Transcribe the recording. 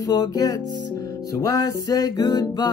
Forgets, so I say goodbye.